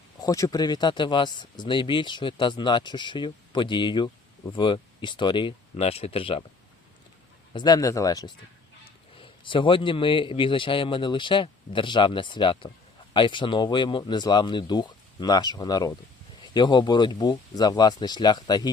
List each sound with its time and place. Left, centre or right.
0.2 s speech: centre
7.5 s speech: centre